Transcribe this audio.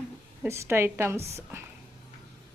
ಇಷ್ಟು ಐಟಮ್ಸ್.